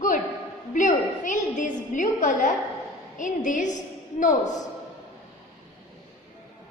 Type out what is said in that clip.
Good. Blue. Fill this blue color in this nose.